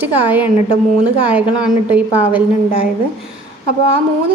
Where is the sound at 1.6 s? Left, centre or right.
Centre.